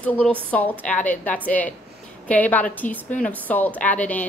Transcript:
A little salt added, that's it. Okay, about a teaspoon of salt added in.